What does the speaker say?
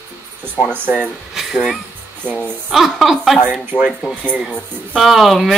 Just want to say, good game. Oh, I enjoyed competing with you. Oh, man.